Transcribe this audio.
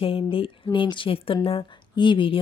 చేయండి. నేను చేస్తున్న ఈ వీడియో.